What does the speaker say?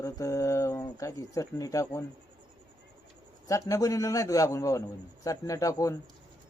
परत काय ती चटणी टाकून, चटण्या बनवल्या नाहीत होय आपण भावानं बहिणी, चटण्या टाकून.